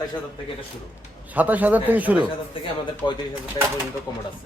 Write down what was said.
27,000 থেকে এটা শুরু। 27,000 থেকে শুরু। 27,000 থেকে আমাদের 35,000 টাকা পর্যন্ত কমোড আছে।